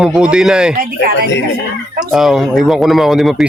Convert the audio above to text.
Umupo din na eh. Ready ka, ready ka. Oh, iwan ko naman kung di mapisa.